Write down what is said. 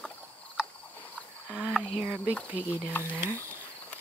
I hear a big piggy down there.